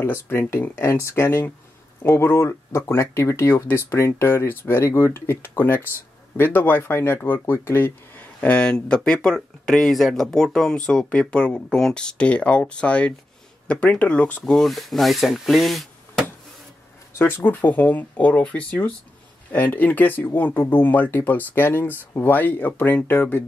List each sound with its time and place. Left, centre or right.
0.0 s speech: left
14.4 s speech: centre
17.1 s speech: left